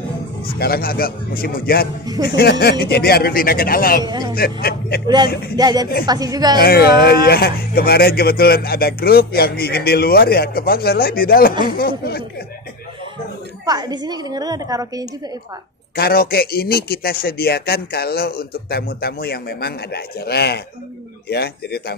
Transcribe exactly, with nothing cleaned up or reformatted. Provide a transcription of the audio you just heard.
Sekarang agak musim hujan, jadi harus pindah ke dalam. Iya. Udah, udah diantisipasi juga kan, Ah, iya, Pak. iya. Kemarin kebetulan ada grup yang ingin di luar ya, kepaksa lah di dalam. Pak, di sini kedengeran ada karaoke-nya juga ya, Pak? Karaoke ini kita sediakan kalau untuk tamu-tamu yang memang ada acara, ya. Jadi tamu.